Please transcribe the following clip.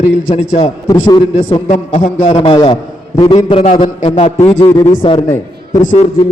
ജനിച്ച തൃശൂരിന്റെ സ്വന്തം അഹങ്കാരമായ രവീന്ദ്രനാഥൻ എന്ന TG Ravi സാറിനെ തൃശൂർ ജില്ലാ.